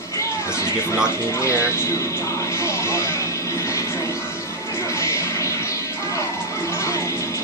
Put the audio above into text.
That's what you get for knocking me in the air.